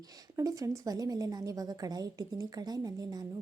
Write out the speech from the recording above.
ನೋಡಿ ಫ್ರೆಂಡ್ಸ್, ಒಲೆ ಮೇಲೆ ನಾನಿವಾಗ ಕಡಾಯಿ ಇಟ್ಟಿದ್ದೀನಿ. ಕಡಾಯಿನಲ್ಲಿ ನಾನು